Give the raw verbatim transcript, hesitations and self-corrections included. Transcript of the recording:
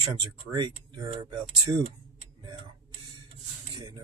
Trims are great. There are about two now. Okay, no.